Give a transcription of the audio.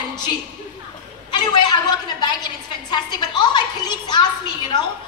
Anyway, I work in a bank and it's fantastic, but all my colleagues ask me, you know,